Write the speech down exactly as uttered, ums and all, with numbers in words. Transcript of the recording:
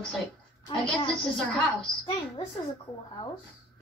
Looks like. I guess this is our house. Dang, this is a cool house.